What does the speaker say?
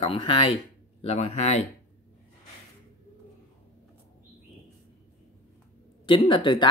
Cộng 2 là bằng 2. 9 là trừ 8.